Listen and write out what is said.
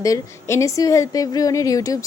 NSU help এভরিওয়ানের YouTube.